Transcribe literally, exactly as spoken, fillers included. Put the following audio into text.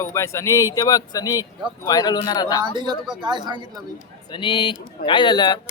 उभा आहे. सनी, इथे बघ. सनी, व्हायरल होणार आता. तुका काय सांगितलं मी? सनी, काय झालं?